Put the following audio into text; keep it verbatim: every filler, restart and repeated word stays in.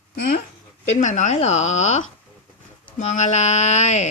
หือเป็นหมาน้อยเหรอ มองอะไร